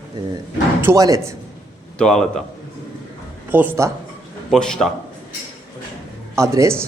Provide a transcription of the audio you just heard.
Tuvalet. Toaleta. Posta. Pošta. Adres.